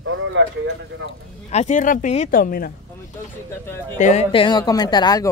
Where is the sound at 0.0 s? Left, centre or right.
Right.